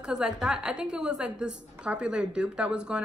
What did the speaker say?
Cause like that, I think it was like this popular dupe that was going